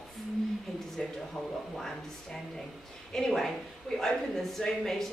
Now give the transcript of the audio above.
He deserved a whole lot more understanding. Anyway, we opened the Zoom meeting.